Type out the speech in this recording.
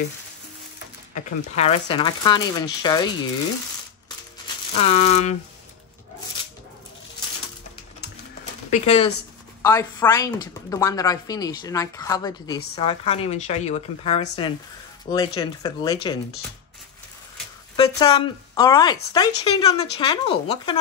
A comparison. I can't even show you. Because I framed the one that I finished and I covered this, so I can't even show you a comparison legend for legend. But, all right, stay tuned on the channel. What can